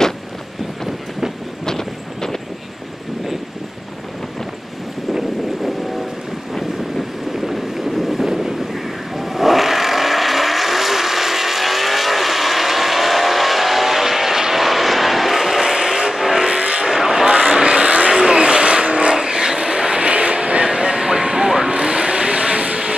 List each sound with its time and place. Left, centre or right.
1.7 s vehicle: centre
5.1 s vehicle: centre
7.3 s boat: centre
9.1 s vehicle: centre
16.4 s vehicle: right
16.8 s vehicle: centre; by 18.1 s right
18.1 s vehicle: centre
20.6 s music: centre
21.5 s vehicle: centre